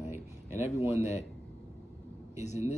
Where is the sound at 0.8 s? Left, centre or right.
Left.